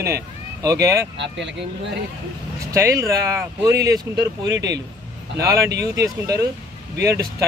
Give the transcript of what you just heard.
Okay, style రా. పోరీలు వేసుకుంటారు పోనీటైలు, నాలాంటి యూత్ వేసుకుంటారు బియర్డ్.